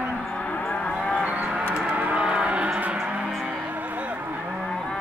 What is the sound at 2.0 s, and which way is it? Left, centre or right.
Cattle, right.